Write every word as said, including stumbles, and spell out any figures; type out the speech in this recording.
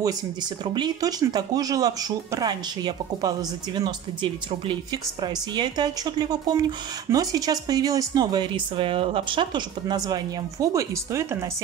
восемьдесят рублей. Точно такую же лапшу раньше я покупала за девяносто девять рублей в фикс-прайсе, я это отчетливо помню. Но сейчас появилась новая рисовая лапша, тоже под названием Фуба, и стоит она